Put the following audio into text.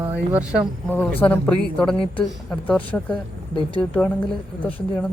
ഈ വർഷം അവസാനം പ്രീ തുടങ്ങിയിട്ട് അടുത്ത വർഷമൊക്കെ ഡേറ്റ് കിട്ടുവാണെങ്കിൽ അടുത്ത വർഷം ചെയ്യണം.